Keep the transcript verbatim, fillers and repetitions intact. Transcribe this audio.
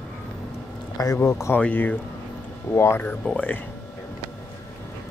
I will call you Water Boy.